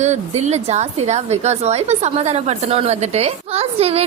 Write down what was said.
தில்லு ஜாஸ்தி தான். Because wifi சமாதானப்படுத்தணும்னு வந்துட்டு ஃபர்ஸ்ட் டேவே.